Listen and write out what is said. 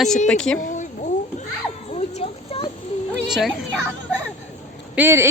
Açıp bakayım. Bu çok tatlı. Çek. Bir,